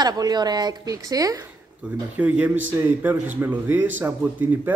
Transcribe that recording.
Πάρα πολύ ωραία έκπληξη. Το Δημαρχείο γέμισε υπέροχες μελωδίες από την υπέροχη.